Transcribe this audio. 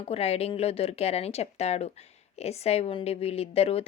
రైడింగ్లో దొరికారని చెప్తాడు. ఎస్ఐ ఉండి వీళ్ళిద్దరూ.